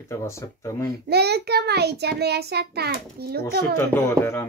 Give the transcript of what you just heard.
Câteva săptămâni. Noi lucrăm aici, noi așa, tati. Lucrăm 102 de rame.